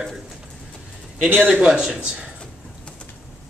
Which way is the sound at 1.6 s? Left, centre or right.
Centre.